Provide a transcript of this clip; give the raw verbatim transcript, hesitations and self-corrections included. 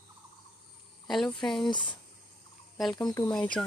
Hello friends, welcome to my channel.